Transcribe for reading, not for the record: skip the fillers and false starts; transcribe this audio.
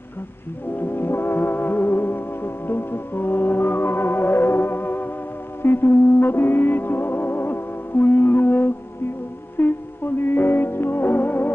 Ca zitto zitto e doce doce sola, si tu me dice cu ll'uocchie si' felice.